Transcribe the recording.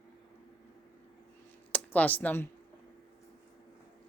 Класно.